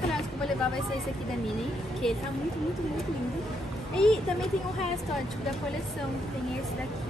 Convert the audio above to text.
O que eu vou levar vai ser esse aqui da Minnie, que ele tá muito, muito, muito lindo. E também tem o resto, ó, tipo, da coleção. Tem esse daqui.